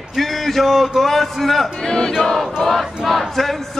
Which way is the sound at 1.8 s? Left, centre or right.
Left.